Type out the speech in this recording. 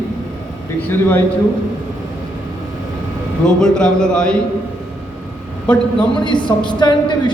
Dictionary വായിച്ചു, global ട്രാവലറായി. But നമ്മൾ ഈ സബ്സ്റ്റാൻറ്റീവ്.